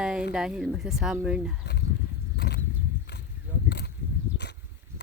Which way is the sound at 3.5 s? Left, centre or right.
Right.